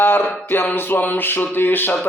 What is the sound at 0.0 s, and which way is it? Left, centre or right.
Music, left.